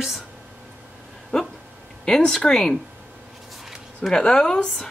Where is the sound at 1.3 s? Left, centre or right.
Centre.